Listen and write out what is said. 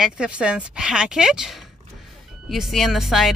ActiveSense package. You see on the side